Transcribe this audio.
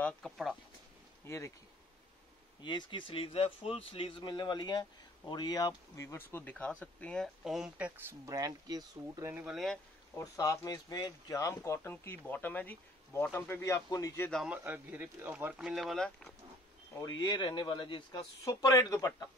कपड़ा ये देखिए, ये इसकी स्लीव्स है, फुल स्लीव्स मिलने वाली है। और ये आप व्यूअर्स को दिखा सकते हैं, ओमटेक्स ब्रांड के सूट रहने वाले हैं। और साथ में इसमें जाम कॉटन की बॉटम है जी। बॉटम पे भी आपको नीचे दामन घेरे पे वर्क मिलने वाला है। और ये रहने वाला है जी इसका सुपर हिट दुपट्टा।